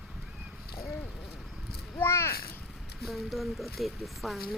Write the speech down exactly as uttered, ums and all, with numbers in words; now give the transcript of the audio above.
บางต้นก็ติดอยู่ฝั่ง